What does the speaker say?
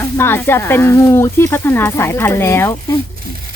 อาจจะเป็นงูที่พัฒนาสายพันธุ์แล้ว